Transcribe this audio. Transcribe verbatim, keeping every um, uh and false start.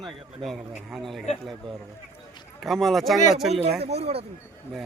बरं बरं, हाणाला घेतलाय. बरं बरं, कामाला चांगला चाललेला आहे. बरं.